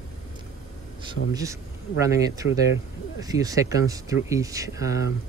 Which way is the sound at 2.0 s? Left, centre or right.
Centre.